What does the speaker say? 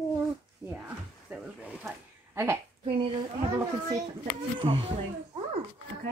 Yeah, that was really tight. Okay, we need to have a look and see if it fits you properly. Okay.